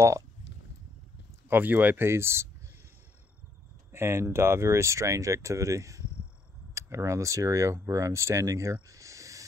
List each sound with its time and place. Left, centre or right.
1.5 s speech: right
3.9 s speech: right